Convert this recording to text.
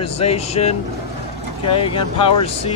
Okay, again, PowerC.